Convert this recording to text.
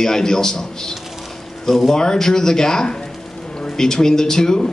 Ideal selves. The larger the gap between the two,